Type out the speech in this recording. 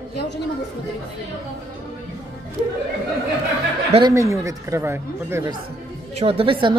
Я уже не могу смотреть фильм. Бери меню, відкривай, подивишся. Чого, дивися.